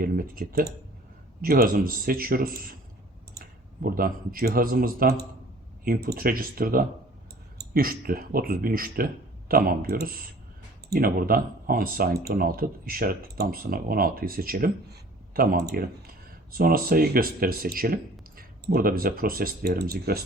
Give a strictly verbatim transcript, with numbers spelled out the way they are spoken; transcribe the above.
Etiketi. Cihazımızı seçiyoruz. Buradan cihazımızdan input register'da üçtü. otuz bin üçtü. Tamam diyoruz. Yine buradan unsigned on altı işaretledikten sonra on altıyı seçelim. Tamam diyelim. Sonra sayı gösteri seçelim. Burada bize proses değerimizi göster.